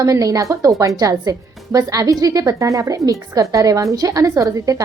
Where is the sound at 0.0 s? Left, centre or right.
Right.